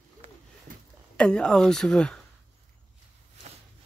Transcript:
En de Arnhemse.